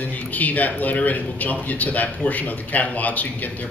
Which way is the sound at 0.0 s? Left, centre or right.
Left.